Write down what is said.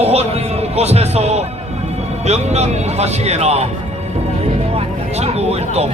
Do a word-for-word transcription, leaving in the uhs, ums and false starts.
좋은 곳에서 영면하시게나. 친구 일동.